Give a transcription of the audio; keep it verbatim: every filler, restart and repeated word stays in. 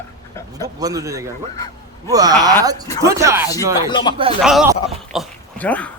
무도 무한도전 얘기하는 거야? 무한 도전! 씨발놈아. 괜찮아?